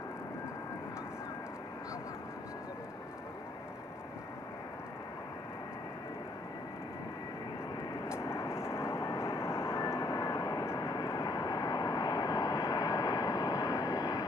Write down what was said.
(no speech)